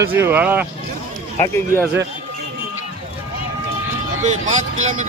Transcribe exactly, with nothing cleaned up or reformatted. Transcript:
વાળા થાકી ગયા છે. પાંચ કિલોમીટર.